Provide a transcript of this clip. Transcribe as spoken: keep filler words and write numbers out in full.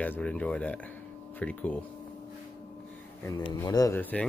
Guys would enjoy that. Pretty cool. And then one other thing.